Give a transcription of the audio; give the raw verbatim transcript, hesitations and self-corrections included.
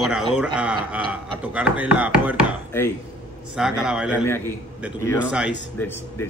Orador a, a, a tocarte la puerta. Ey, saca la baila aquí. De tu mismo size. Del, del.